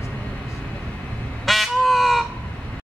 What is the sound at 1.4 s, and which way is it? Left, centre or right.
Crow, centre.